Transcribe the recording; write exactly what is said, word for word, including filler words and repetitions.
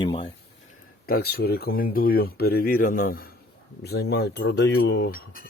Знімає. Так що рекомендую, перевірено. Займаю, продаю.